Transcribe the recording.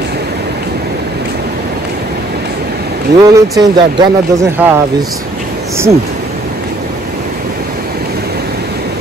The only thing that Ghana doesn't have is food.